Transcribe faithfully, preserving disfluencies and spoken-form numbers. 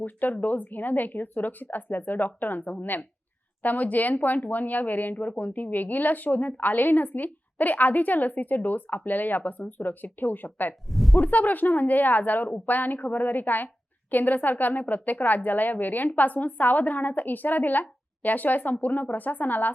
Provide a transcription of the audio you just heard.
Booster dose घेणं देखील सुरक्षित असल्याचं डॉक्टरांचं म्हणणं आहे. त्यामुळे जे N point one या व्हेरियंटवर कोणती वेगळी लस शोधण्यात आलेली नसली तरी आधीच्या लसीचे डोस आपल्याला यापासून सुरक्षित ठेवू शकतायत. पुढचा प्रश्न म्हणजे या आजारावर उपाय आणि खबरदारी काय? केंद्र सरकारने प्रत्येक राज्याला या व्हेरियंटपासून सावध राहण्याचा इशारा दिला. याशिवाय संपूर्ण प्रशासनाला.